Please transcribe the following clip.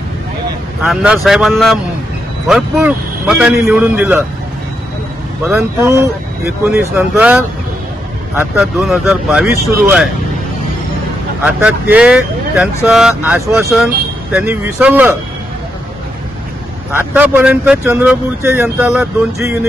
आमदार साहेबांना भरपूर मतांनी निवडून दिलं, परंतु 19 नंतर आता 2022 सुरू आहे. आता ते त्यांचं आश्वासन त्यांनी विसरलं. आतापर्यंत चंद्रपूरच्या जनताला 200 युनिट.